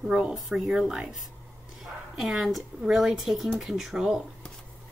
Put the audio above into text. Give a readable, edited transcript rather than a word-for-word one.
Role for your life and really taking control.